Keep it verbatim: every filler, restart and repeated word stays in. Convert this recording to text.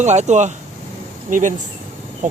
หลายตัว มีเป็นหก